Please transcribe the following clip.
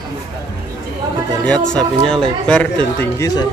Kita lihat sapinya lebar dan tinggi.